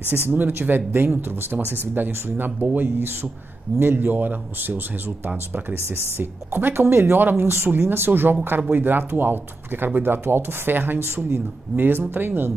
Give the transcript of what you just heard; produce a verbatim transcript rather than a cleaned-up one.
E se esse número estiver dentro, você tem uma sensibilidade à insulina boa e isso melhora os seus resultados para crescer seco. Como é que eu melhoro a minha insulina se eu jogo carboidrato alto? Porque carboidrato alto ferra a insulina, mesmo treinando.